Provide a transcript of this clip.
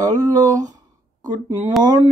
Hello, good morning.